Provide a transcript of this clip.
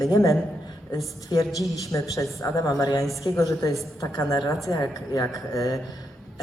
Niemen stwierdziliśmy przez Adama Mariańskiego, że to jest taka narracja jak